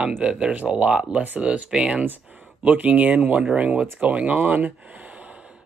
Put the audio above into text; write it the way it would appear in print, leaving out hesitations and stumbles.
That there's a lot less of those fans looking in, wondering what's going on.